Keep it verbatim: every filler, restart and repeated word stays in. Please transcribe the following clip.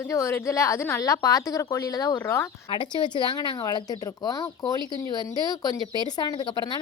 ஒரு இதில், அது நல்லா பார்த்துக்கிற கோழியில் தான் விட்றோம். அடைச்சி வச்சு தாங்க நாங்கள் வளர்த்துட்ருக்கோம். கோழி குஞ்சு வந்து கொஞ்சம் பெருசானதுக்கப்புறம் தான்.